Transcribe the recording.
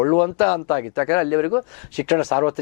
ಕೊಳ್ಳುವಂಥ ಅಂತ ಆಗಿತ್ತು. ಯಾಕಂದರೆ ಅಲ್ಲಿವರೆಗೂ ಶಿಕ್ಷಣ ಸಾರ್ವತ್ರಿಕ.